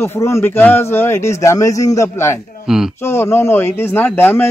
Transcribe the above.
Prune because it is damaging the plant. So no, it is not damaged.